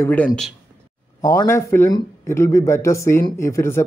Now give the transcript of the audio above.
evident. On a film, it will be better seen if it is a